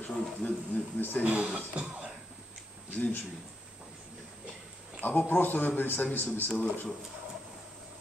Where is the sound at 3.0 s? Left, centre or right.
Left.